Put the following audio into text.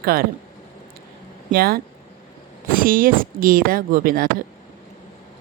നമസ്കാരം. ഞാൻ CS Geetha Gopinath.